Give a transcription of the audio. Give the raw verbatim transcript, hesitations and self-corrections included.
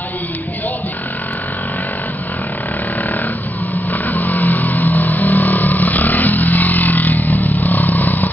Ai piloti.